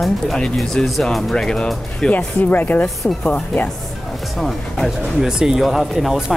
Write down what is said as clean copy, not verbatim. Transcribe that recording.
And it uses regular fuel? Yes, the regular super, yes. Excellent. As you were saying, you all have in-house.